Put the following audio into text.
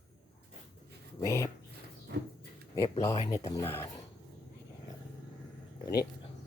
เวฟ 100ในตำนาน ตัวนี้